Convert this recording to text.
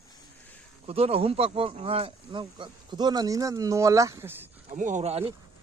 ꯈꯨꯗꯣꯟ ꯑꯍꯨꯝ ꯄꯥꯛꯄ ꯉꯥ, ꯅꯪ ꯈꯨꯗꯣꯟ ꯑꯅꯤꯅ ꯅꯣꯜꯂꯦ꯫ ꯑꯃꯨꯛ ꯍꯧꯔꯛꯑꯅꯤ꯫